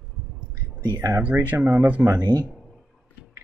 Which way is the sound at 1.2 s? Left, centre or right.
Right.